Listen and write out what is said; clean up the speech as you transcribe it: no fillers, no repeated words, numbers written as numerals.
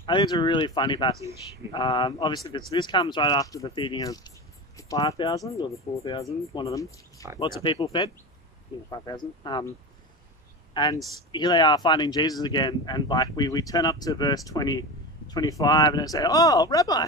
I think it's a really funny passage. Obviously, this comes right after the feeding of the 5,000 or the 4,000, one of them. 5,000. Lots of people fed. Yeah, 5,000. And here they are finding Jesus again, and like we turn up to verse 25 and they say, "Oh, Rabbi,